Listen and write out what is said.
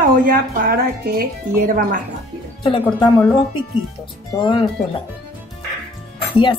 La olla para que hierva más rápido. Le cortamos los piquitos, todos estos lados. Y así.